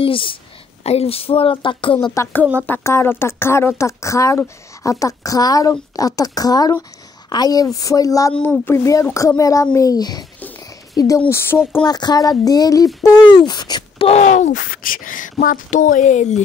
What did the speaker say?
Aí eles foram atacando, atacando, atacaram, atacaram, atacaram, atacaram, atacaram. Aí foi lá no primeiro cameraman e deu um soco na cara dele e puf, puf, matou ele.